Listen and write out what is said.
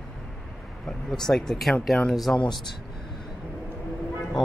But it looks like the countdown is almost